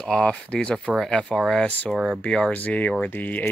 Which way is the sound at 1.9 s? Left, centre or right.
Centre.